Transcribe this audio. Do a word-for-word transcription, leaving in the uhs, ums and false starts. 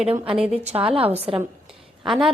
అనేది చాలా అవసరం. అనా.